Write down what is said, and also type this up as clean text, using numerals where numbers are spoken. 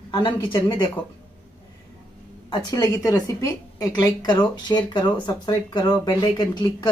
Anam kitchen में देखो। अच्छी लगी तो रेसिपी एक लाइक करो, शेयर करो, सब्सक्राइब करो, bell icon click करो।